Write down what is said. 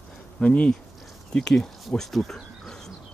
На ній тільки ось тут.